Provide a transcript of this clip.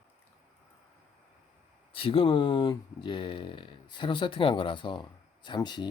지금은 이제 새로 세팅한 거라서 잠시.